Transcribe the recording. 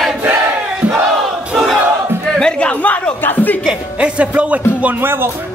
3, 2, 1. Verga, mano, cacique, ese flow estuvo nuevo.